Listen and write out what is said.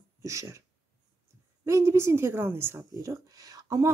düşər. Və indi biz inteqralını hesablayırıq. Amma